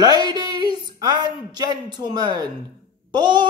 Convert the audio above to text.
Ladies and gentlemen, boys.